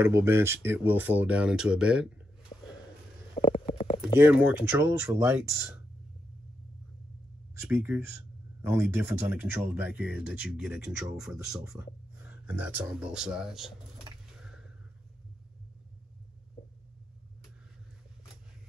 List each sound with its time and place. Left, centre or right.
0.0 s speech: centre
3.3 s stomach rumble: left
4.2 s speech: centre
7.6 s speech: centre